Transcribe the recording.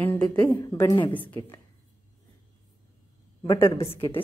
ಎಂಡಿದು ಬೆಣ್ಣೆ biscuit, butter biscuit.